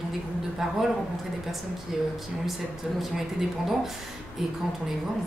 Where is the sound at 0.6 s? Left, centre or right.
Centre.